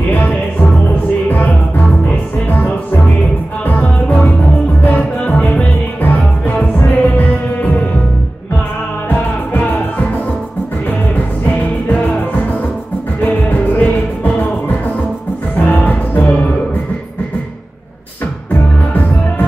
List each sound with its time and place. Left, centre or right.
3.6 s music: left
6.4 s music: left
9.1 s music: left
11.9 s music: left
18.5 s music: left